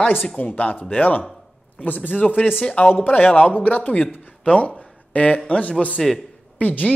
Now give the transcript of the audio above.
Esse contato dela, você precisa oferecer algo para ela, algo gratuito. Então, antes de você pedir